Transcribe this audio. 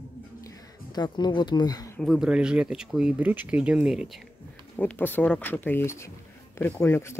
Так, ну вот мы выбрали жилеточку и брючки, идем мерить. Вот по 40 что-то есть. Прикольно, кстати.